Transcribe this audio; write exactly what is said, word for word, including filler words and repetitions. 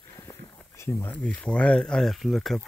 She might be four. I had, I'd have to look up.